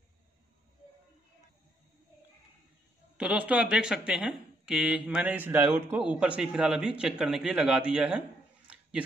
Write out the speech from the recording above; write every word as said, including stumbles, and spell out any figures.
तो दोस्तों आप देख सकते हैं कि मैंने इस डायोड को ऊपर से ही फिलहाल अभी चेक करने के लिए लगा दिया है।